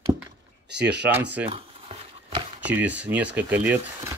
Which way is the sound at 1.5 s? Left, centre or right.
Right.